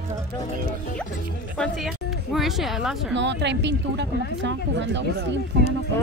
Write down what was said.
¿Cuál silla? Where is she? I lost her. No, traen pintura, como que estaban jugando ping pong.